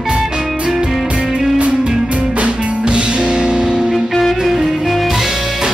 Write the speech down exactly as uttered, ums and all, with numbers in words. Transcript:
(no speech)